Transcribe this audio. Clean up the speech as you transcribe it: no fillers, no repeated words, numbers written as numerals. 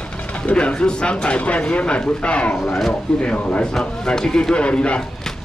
这两只300块你也买不到，来哦，紧的哦，来三，来这个给你啦。